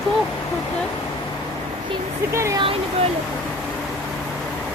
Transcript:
Çok kötü. Şimdi sigarayı aynı böyle.